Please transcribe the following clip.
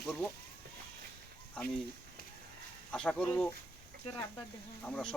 করব। আমি আশা করব আমরা।